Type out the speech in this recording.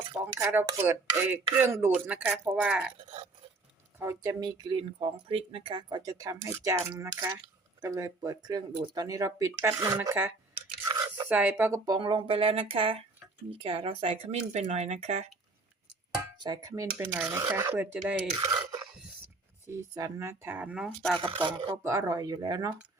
ป๋องค่ะเราเปิดเครื่องดูดนะคะ เพราะว่า เขาจะมีกลิ่นของพริกนะคะ ก็จะทำให้จามนะคะ ก็เลยเปิดเครื่องดูดตอนนี้เราปิดแป๊บนึงนะคะ ใส่ปลากระป๋องลงไปแล้วนะคะนี่ค่ะเราใส่ขมิ้นไปหน่อยนะคะ ใส่ขมิ้นไปหน่อยนะคะ เพื่อจะได้ สีสันน่าทานเนาะปลากระป๋องเขาก็อร่อยอยู่แล้วเนาะ